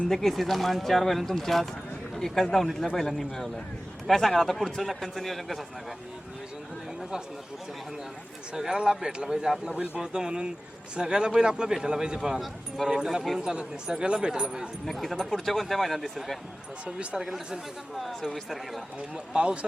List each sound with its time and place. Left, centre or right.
0.1 s speech: centre
8.5 s a man's voice: centre
12.4 s speech: centre
13.4 s speech: centre
14.8 s speech: centre
16.8 s speech: right
17.2 s speech: centre
19.3 s speech: right